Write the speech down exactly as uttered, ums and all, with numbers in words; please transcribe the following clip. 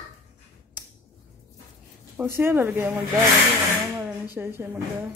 O siya na lagi ang magdala. Mama na siya siya magdala.